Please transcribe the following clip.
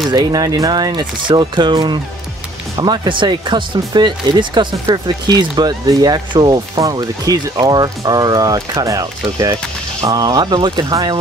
This is $8.99. It's a silicone. I'm not gonna say custom fit. It is custom fit for the keys, but the actual front where the keys are cutouts, okay? I've been looking high and